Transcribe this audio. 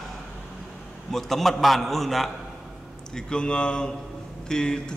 Một tấm mặt bàn gỗ hương đá. Thì Cương thì thực.